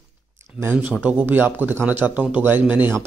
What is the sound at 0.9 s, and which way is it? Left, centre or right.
Speech, right.